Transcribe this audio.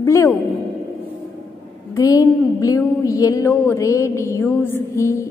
Blue, green, blue, yellow, red, use he.